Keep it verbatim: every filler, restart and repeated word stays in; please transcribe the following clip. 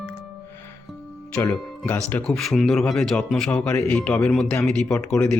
চলো, গাছটা খুব সুন্দরভাবে যত্ন সহকারে এই টবের মধ্যে আমি রিপোর্ট করে দিলাম।